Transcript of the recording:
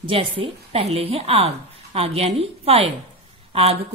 जैसे पहले है आग, आग यानी फायर। आग।